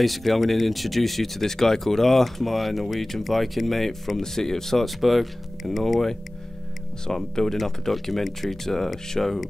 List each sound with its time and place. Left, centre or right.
0.0 s speech: centre